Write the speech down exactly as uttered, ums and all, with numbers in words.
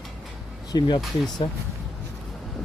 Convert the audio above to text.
Kim yaptıysa.